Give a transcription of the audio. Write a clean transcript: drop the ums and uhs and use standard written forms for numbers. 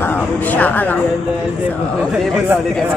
Shah Alam. So.